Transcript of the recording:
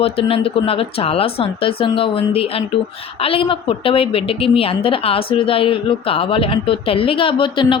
కాబోతున్నందుకు నాకు చాలా సంతోషంగా ఉంది అంటూ, అలాగే మా పుట్టబోయే బిడ్డకి మీ అందరి ఆశీర్వాదాలు కావాలి అంటూ తల్లి కాబోతున్న.